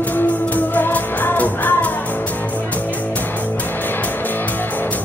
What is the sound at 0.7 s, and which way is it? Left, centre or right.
Music, left.